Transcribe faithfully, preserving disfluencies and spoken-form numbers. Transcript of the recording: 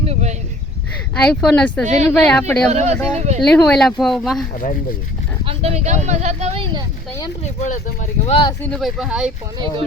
IPhone જ તો છે ને ભાઈ, આપણે લેવું એલા ભાવમાં. આમ તમે ગામમાં જતા હોય ને તો એન્ટ્રી પડે તમારી કે વાહ, સિનુભાઈ પાસે આઈફોન.